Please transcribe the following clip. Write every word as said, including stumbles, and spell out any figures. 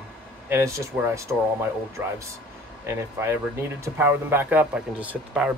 And it's just where I store all my old drives. And if I ever needed to power them back up, I can just hit the power